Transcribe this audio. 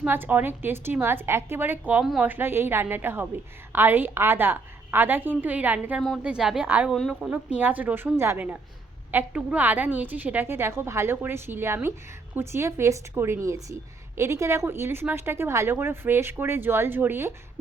মাছ অনেক টেস্টি মাছ, একেবারে কম মশলায় এই রান্নাটা হবে। আর এই আদা আদা কিন্তু এই রান্নাটার মধ্যে যাবে, আর অন্য কোনো পেঁয়াজ রসুন যাবে না। এক টুকরো আদা নিয়েছি, সেটাকে দেখো ভালো করে শিলে আমি কুচিয়ে পেস্ট করে নিয়েছি। এদিকে দেখো ইলিশ মাছটাকে ভালো করে ফ্রেশ করে জল ঝরিয়ে।